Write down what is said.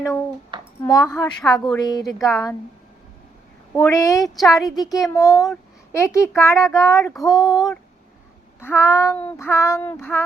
মহাসাগরের গান। ওরে চারিদিকে মোর এ কি কারাগার ঘোর, ভাঙ ভাঙ ভাঙ।